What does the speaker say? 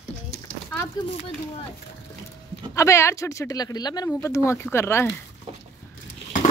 आपके मुंह पे धुआं है। अबे यार छोटी छोटी लकड़ी ला, मेरे मुंह पे धुआं क्यों कर रहा है?